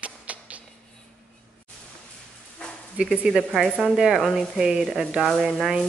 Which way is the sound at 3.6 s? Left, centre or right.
Centre.